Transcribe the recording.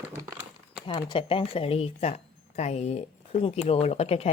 ชามใส่แป้งสาลีกะไก่ครึ่งกิโลเราก็จะใช้